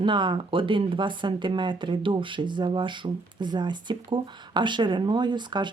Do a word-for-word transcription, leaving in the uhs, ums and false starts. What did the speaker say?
На один-два сантиметри довший за вашу застібку, а шириною, скажімо,